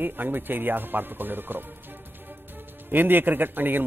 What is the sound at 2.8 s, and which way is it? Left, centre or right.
Speech, right.